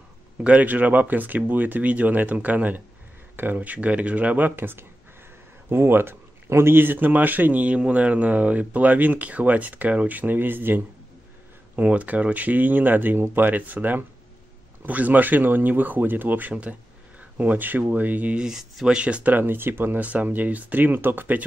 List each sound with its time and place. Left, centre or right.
0.4 s speech: right
0.7 s speech: right
11.7 s speech: right
18.3 s speech: centre
18.9 s speech: right
19.3 s speech: right
20.0 s speech: right